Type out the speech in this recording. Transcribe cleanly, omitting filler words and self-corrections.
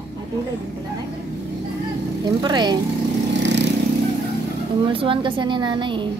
May kulay din pala na. Siyempre. Imulsuhan kasi ni nanay eh.